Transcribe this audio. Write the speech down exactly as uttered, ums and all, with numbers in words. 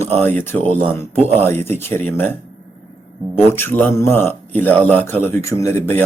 Ayeti olan bu ayeti kerime, borçlanma ile alakalı hükümleri beyan.